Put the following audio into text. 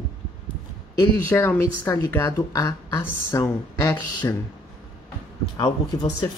Ele geralmente está ligado à ação, action. Algo que você